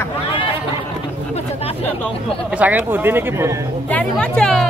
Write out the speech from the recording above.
Saking pundi niki, Bu? Dari Mojo.